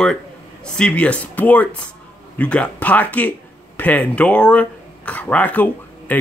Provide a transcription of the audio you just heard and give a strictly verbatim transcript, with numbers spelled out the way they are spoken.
C B S Sports, you got Pocket, Pandora, Crackle, and